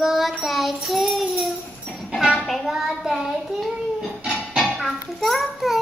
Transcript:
Birthday to you. Happy birthday to you. Happy birthday.